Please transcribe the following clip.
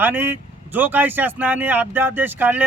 आणि जो काही शासनाने अध्यादेश काढले.